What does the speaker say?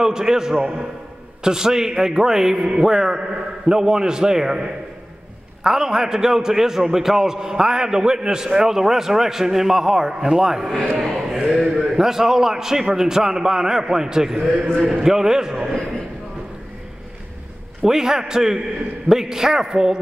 To Israel to see a grave where no one is there. I don't have to go to Israel because I have the witness of the resurrection in my heart and life. Amen. That's a whole lot cheaper than trying to buy an airplane ticket. Amen. Go to Israel. We have to be careful.